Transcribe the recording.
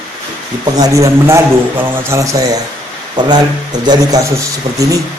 Di pengadilan Manado, kalau nggak salah saya, pernah terjadi kasus seperti ini.